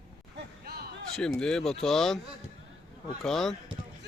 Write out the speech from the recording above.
Şimdi Batuhan, Okan.